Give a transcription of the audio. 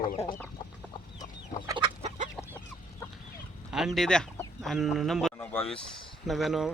अंडे द्या आणि नंबर. 22. 99.